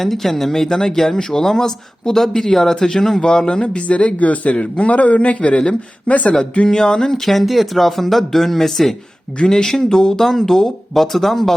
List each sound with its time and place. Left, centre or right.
0.0 s speech: centre; by 4.5 s left
4.5 s speech: left
4.9 s a man's voice: left
6.1 s a man's voice: left
6.7 s speech: centre
9.4 s speech: centre